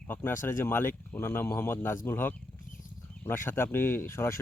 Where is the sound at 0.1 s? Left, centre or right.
Left.